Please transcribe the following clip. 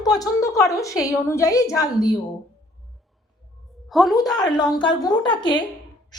পছন্দ করো সেই অনুযায়ী ঝাল দিও। হলুদ আর লঙ্কার গুঁড়োটাকে।